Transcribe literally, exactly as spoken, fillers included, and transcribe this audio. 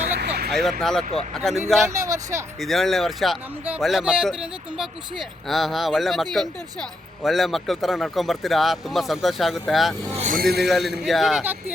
ಐವತ್ನಾಲ್ಕು. ಅಕ್ಕ, ನಿಮ್ಗೆ? ಏಳನೇ ವರ್ಷ. ಇದು ಏಳನೇ ವರ್ಷ. ನಮ್ಗೆ ಒಳ್ಳೆ ಮಕ್ಕಳು. ಅಂದ್ರೆ ತುಂಬಾ ಖುಷಿ. ಹಾಂ ಹಾಂ ಒಳ್ಳೆ ಮಕ್ಕಳು. ಎಂಟು ವರ್ಷ. ಒಳ್ಳೆ ಮಕ್ಕಳ ಥರ ನಡ್ಕೊಂಡ್ ಬರ್ತೀರಾ, ತುಂಬ ಸಂತೋಷ ಆಗುತ್ತೆ. ಮುಂದಿನ ದಿನಗಳಲ್ಲಿ ನಿಮಗೆ.